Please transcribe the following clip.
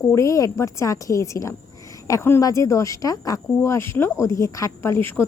করে একবার চা খেয়েছিলাম। এখন বাজে 10টা, কাকুও আসলো, ওদিকে খাট পালিশ।